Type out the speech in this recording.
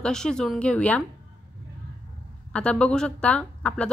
शिजवून घेऊया. आता बघू शकता आपला.